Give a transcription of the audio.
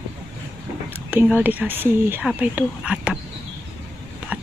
Tinggal dikasih apa itu, atap.